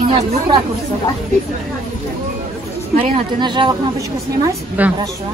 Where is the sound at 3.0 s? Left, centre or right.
Centre.